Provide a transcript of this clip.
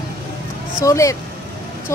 Sulit.